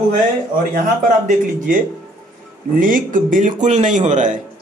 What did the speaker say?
है। और यहाँ पर आप देख लीजिए लीक बिल्कुल नहीं हो रहा है।